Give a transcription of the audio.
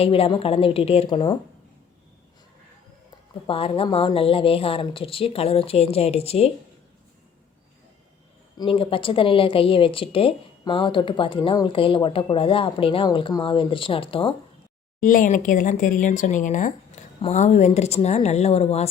கைவிடாமல் கலந்து விட்டுக்கிட்டே இருக்கணும். இப்போ பாருங்கள், மாவு நல்லா வேக ஆரம்பிச்சிருச்சு. கலரும் சேஞ்ச் ஆகிடுச்சு. நீங்கள் பச்சை தண்ணியில் கையை வச்சுட்டு மாவை தொட்டு பார்த்தீங்கன்னா உங்களுக்கு கையில் ஒட்டக்கூடாது. அப்படின்னா உங்களுக்கு மாவு வெந்துருச்சுன்னு அர்த்தம். இல்லை எனக்கு இதெல்லாம் தெரியலன்னு சொன்னீங்கன்னா மாவு வெந்துருச்சுன்னா நல்ல ஒரு வாசம்.